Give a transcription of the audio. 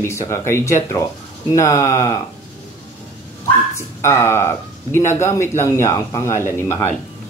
Saka kay Jetro na ginagamit lang niya ang pangalan ni Mahal.